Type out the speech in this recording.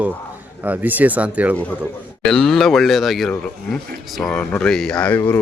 ವಿಶೇಷ ಅಂತ ಹೇಳ್ಬಹುದು. ಎಲ್ಲ ಒಳ್ಳೆಯದಾಗಿರೋರು. ಸೊ ನೋಡ್ರಿ, ಯಾವ್ಯಾವರು.